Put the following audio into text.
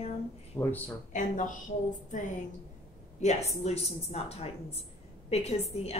Looser. And the whole thing, yes, loosens, not tightens, because the